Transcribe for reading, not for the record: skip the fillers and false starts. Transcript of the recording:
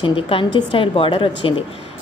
వచ్చింది, Kanchi style border వచ్చింది.